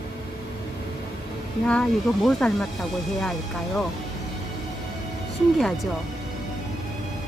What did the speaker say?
야, 이거 뭐 닮았다고 해야 할까요? 신기하죠?